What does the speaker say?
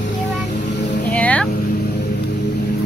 Yeah.